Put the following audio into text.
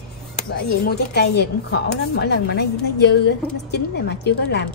Bởi vì mua trái cây về cũng khổ lắm, mỗi lần mà nó dư á, nó chín này mà chưa có làm.